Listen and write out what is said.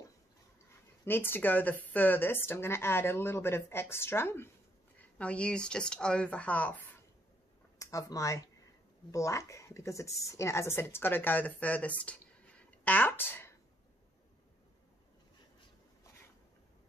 Needs to go the furthest. I'm going to add a little bit of extra. I'll use just over half of my black because it's, you know, as I said, it's got to go the furthest out.